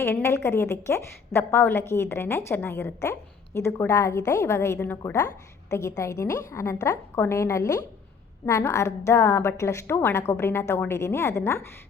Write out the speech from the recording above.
ಎಣ್ಣೆಲಿ ಕರಿಯೋದಕ್ಕೆ ದಪ್ಪ ಅವಲಕ್ಕಿ ಇದ್ರೇ ಚೆನ್ನಾಗಿರುತ್ತೆ. ಇದು ಕೂಡ ಆಗಿದೆ. ಇವಾಗ ಇದನ್ನು ಕೂಡ ತೆಗಿತಾ ಇದ್ದೀನಿ. ಆನಂತರ ಕೊನೆಯಲ್ಲಿ ನಾನು ಅರ್ಧ ಬಟ್ಲಷ್ಟು ಒಣ ಕೊಬ್ಬರಿನ ತೊಗೊಂಡಿದ್ದೀನಿ. ಅದನ್ನು